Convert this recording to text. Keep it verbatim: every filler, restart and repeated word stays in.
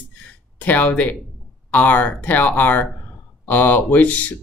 Tell the R tell R uh, which.